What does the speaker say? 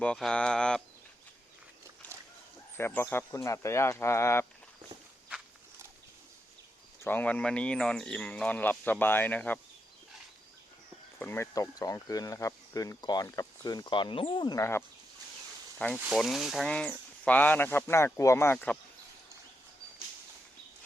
บอครับ แซ่บบ่ครับคุณนาตยาครับ2 วันมานี้นอนอิ่มนอนหลับสบายนะครับ ฝนไม่ตก2 คืนแล้วครับ คืนก่อนกับคืนก่อนนู้นนะครับ ทั้งฝนทั้งฟ้านะครับ น่ากลัวมากครับ